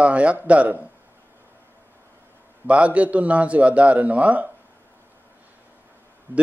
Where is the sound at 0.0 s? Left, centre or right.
Centre.